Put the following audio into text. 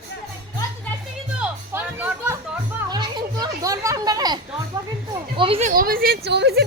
কিন্তু অভিজিৎ অভিজিৎ অভিজিৎ।